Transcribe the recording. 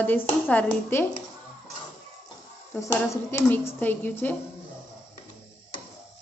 દઈશું સારી રીતે. તો સરસ રીતે મિક્સ થઈ ગયું છે.